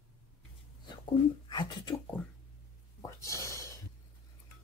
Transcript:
소금 아주 조금. 그렇지.